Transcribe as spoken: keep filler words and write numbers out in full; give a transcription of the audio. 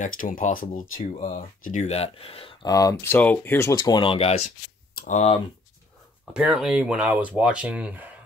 Next to impossible to uh, to do that. Um, so here's what's going on, guys. Um, apparently, when I was watching